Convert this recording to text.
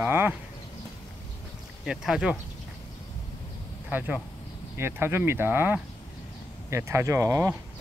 예, 타조. 타조. 예, 타조입니다. 예, 타조.